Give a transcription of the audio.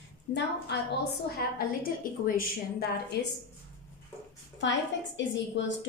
Now I also have a little equation that is 5x is equals to